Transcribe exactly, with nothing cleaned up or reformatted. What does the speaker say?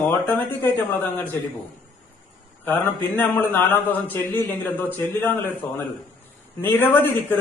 ഓട്ടോമാറ്റിക്കായിട്ട് നമ്മളത് അങ്ങനെ ചൊല്ലിപ്പോകും. കാരണം പിന്നെ നമ്മൾ നാലാം ദിവസം ചെല്ലിയില്ലെങ്കിൽ എന്തോ ചെല്ലില്ല എന്നുള്ളൊരു തോന്നൽ വരും. നിരവധി ദിക്ർ.